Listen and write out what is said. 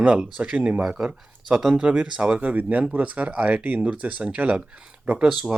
Colonel Sachin Nimbalkar, स्वातंत्र्यवीर सावरकर विज्ञान पुरस्कार IIT इंदूरचे संचालक डॉ. सुहास.